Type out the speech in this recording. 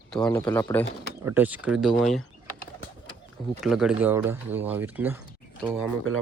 તો આને પહેલાં આપણે અટેચ કરી દઉં, અહીંયા હુક લગાડી દઉં આવડે, જો આવી રીતના. તો આમાં પહેલાં.